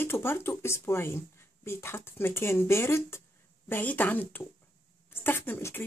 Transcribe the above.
برضو أسبوعين، بيتحط في مكان بارد بعيد عن الضوء. استخدم الكريم.